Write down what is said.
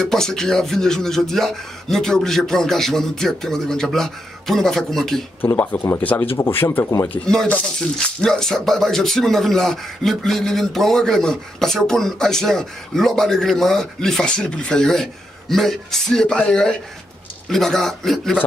Panse ki jan l ap vin ye jounen jodi a, nou te oblije pran angajman nou dirèkteman devan dyab la pou nou pa fè kou manke. Pou nou pa fè kou manke. Sa vle di ou poko janm fè kou manke. Non, li pa fasil. Pa egzanp, si moun nan vin la, li vin pran yon règleman, paske ou konn Ayisyen an, lè w ba l règleman an, li fasil pou l fè erè. Men, si e pa erè, li pa ka, li pa.